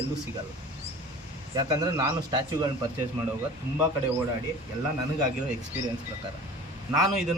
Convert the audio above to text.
ಎಲ್ಲೂ ಸಿಗಲ್ಲ. ಯಾಕಂದರೆ ನಾನು ಸ್ಟ್ಯಾಚ್ಯೂಗಳನ್ನ ಪರ್ಚೇಸ್ ಮಾಡುವಾಗ ತುಂಬ ಕಡೆ ಓಡಾಡಿ ಎಲ್ಲ ನನಗಾಗಿರೋ ಎಕ್ಸ್ಪೀರಿಯನ್ಸ್ ಪ್ರಕಾರ ನಾನು ಇದನ್ನು.